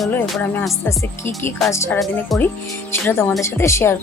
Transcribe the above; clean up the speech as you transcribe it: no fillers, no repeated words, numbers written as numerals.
হলো। এরপর আমি আস্তে আস্তে কী কী কাজ সারাদিনে করি সেটা তোমাদের সাথে শেয়ার।